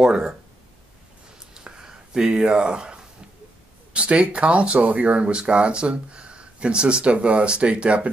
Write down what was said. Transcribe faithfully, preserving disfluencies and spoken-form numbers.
Order. The uh, state council here in Wisconsin consists of a state deputy.